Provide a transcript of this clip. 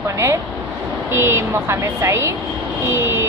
Con él y Mohamed Said y